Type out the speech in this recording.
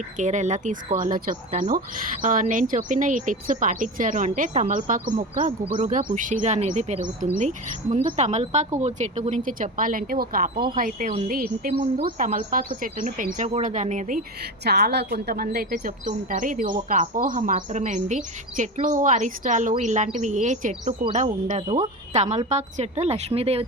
Care ఎలా తీసుకోవాలో చెప్తాను. నేను చెప్పిన ఈ టిప్స్ పాటించారు అంటే తమలపాకు మొక్క గుబురుగా బుషిగా అనేది పెరుగుతుంది. ముందు తమలపాకు చెట్టు గురించి చెప్పాలంటే ఒక అపోహ అయితే ఉంది. ఇంటి ముందు తమలపాకు చెట్టును పెంచకూడదు అనేది చాలా కొంతమంది అయితే చెప్తూ ఉంటారు. ఇది ఒక అపోహ మాత్రమే అండి. చెట్లు అరిష్టాలు ఇలాంటివి ఏ చెట్టు కూడా ఉండదు. తమలపాకు చెట్టు లక్ష్మీదేవి.